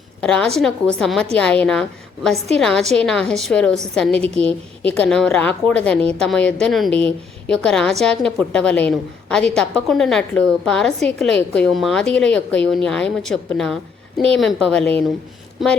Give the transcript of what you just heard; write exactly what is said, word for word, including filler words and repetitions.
రాజునకు సమ్మతి ఆయన వస్తి రాజైన అహష్వేరోషు సన్నిధికి ఇకను రాకూడదని తమ యొద్ద నుండి యొక్క రాజాజ్ఞ పుట్టవలెను. అది తప్పకుండునట్లు పారసీకుల యొక్కయు మాదీయుల యొక్కయు న్యాయము చొప్పున నియమింపవలెను. మరి.